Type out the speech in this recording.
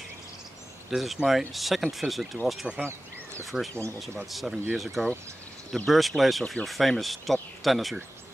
This is my second visit to Ostrava. The first one was about 7 years ago, the birthplace of your famous top tenniser.